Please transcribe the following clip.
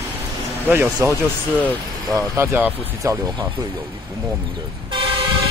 那有时候就是大家夫妻交流的话，会有一股莫名的。